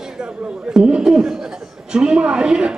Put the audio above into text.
சும்மா.